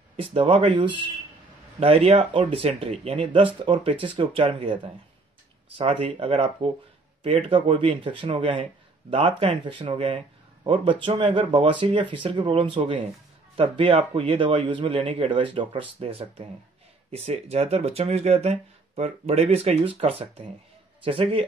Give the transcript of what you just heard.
इस दवा का यूज़ डायरिया और डिसेंट्री यानी दस्त और पेचिस के उपचार में किया जाता है। साथ ही अगर आपको पेट का कोई भी इन्फेक्शन हो गया है, दांत का इन्फेक्शन हो गया है और बच्चों में अगर बवासीर या फिशर की प्रॉब्लम्स हो गई हैं, तब भी आपको ये दवा यूज़ में लेने की एडवाइस डॉक्टर्स दे सकते हैं। इसे ज़्यादातर बच्चों में यूज़ किया जाता है, पर बड़े भी इसका यूज़ कर सकते हैं। जैसे कि।